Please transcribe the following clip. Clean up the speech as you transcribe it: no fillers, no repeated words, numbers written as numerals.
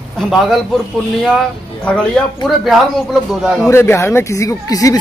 भागलपुर, पूर्णिया, खगड़िया, पूरे बिहार में उपलब्ध हो जाएगा। पूरे बिहार में किसी को किसी भी।